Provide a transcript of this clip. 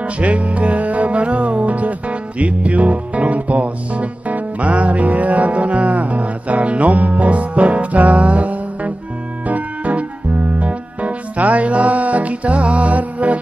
5 minuti di più non posso, Maria Donata non può aspettare. Stai la chitarra.